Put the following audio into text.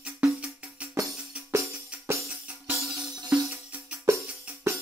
(no speech)